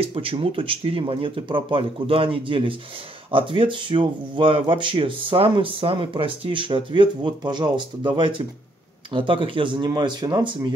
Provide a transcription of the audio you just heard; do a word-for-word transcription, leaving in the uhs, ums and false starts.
Почему-то четыре монеты пропали. Куда они делись? Ответ все вообще самый-самый простейший ответ. Вот, пожалуйста, давайте, а так как я занимаюсь финансами,